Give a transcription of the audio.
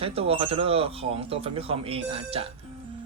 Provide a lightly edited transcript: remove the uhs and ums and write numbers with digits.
ช้ตัว controller ของตัว Famicom เองอาจจะ